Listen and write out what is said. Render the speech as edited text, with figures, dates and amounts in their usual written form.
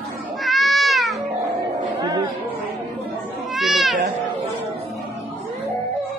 Sino siya?